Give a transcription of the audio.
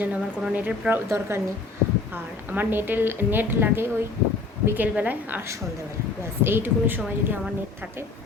জন্য আমার কোনো নেটের দরকার নেই। আর আমার নেট লাগে ওই বিকেলবেলায় আর সন্ধ্যেবেলায়, ব্যাস এইটুকুনি সময় যদি আমার নেট থাকে।